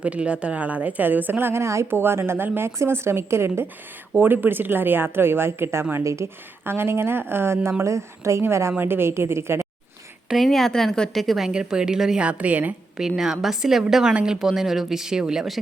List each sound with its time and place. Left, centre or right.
0.0 s a woman's voice: right
1.9 s a woman's voice: right
4.1 s speech: right
6.0 s a woman's voice: right
6.7 s a woman's voice: right
10.2 s a woman's voice: centre
11.4 s speech: centre
12.2 s a woman's voice: right
13.0 s speech: centre
14.3 s speech: centre